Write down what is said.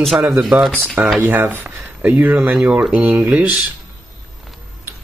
Inside of the box, you have a user manual in English.